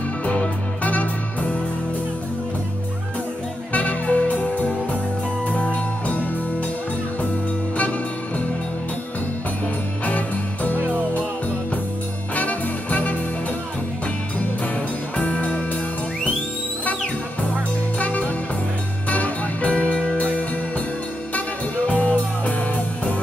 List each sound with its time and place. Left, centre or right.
0.2 s music: left
3.7 s music: left
10.0 s music: left
12.4 s music: left
15.1 s music: left
17.9 s music: left
21.8 s music: left